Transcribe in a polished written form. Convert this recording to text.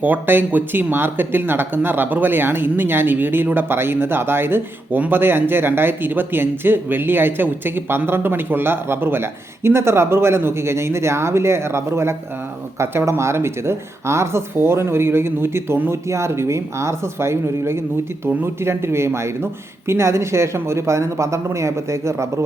കോട്ടയം കൊച്ചി മാർക്കറ്റിൽ നടക്കുന്ന റബ്ബർ വിലയാണ് ഇന്ന് ഞാൻ ഈ വീഡിയോയിലൂടെ പറയുന്നത്. അതായത് 9/5/2025 വെള്ളിയാഴ്ച ഉച്ചയ്ക്ക് 12 മണിക്കുള്ള റബ്ബർ വില. ഇന്നത്തെ റബ്ബർ വില നോക്കിക്കഴിഞ്ഞാൽ ഇന്ന് രാവിലെ റബ്ബർ വില കച്ചവടം ആരംഭിച്ചത് RSS 4-ന് ഒരു കിലോയ്ക്ക് 196 രൂപയും RSS 5-ന് ഒരു കിലോയ്ക്ക് 192 രൂപയുമായിരുന്നു. പിന്നെ അതിനുശേഷം ഒരു 11-12 മണിയായപ്പോഴത്തേക്ക് റബ്ബർ